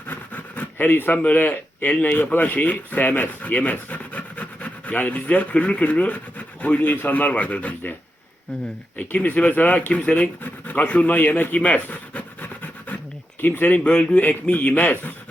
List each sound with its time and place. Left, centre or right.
0.1 s a sound: left
1.2 s speech: left
9.0 s speech: left